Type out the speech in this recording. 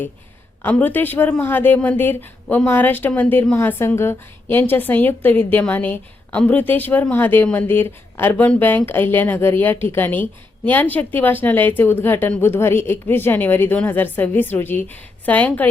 अमृतेश्वर महादेव मंदिर व महाराष्ट्र मंदिर महासंघ यांच्या संयुक्त विद्यमाने अमृतेश्वर महादेव मंदिर, अर्बन बँक, अहिल्यानगर या ठिकाणी ज्ञानशक्ती वाचनालयाचे उद्घाटन बुधवारी 21 जानेवारी 2026 रोजी सायंकाळी.